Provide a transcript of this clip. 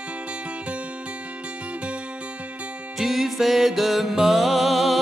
Tu fais de ma